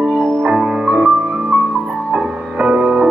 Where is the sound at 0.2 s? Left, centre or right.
Centre.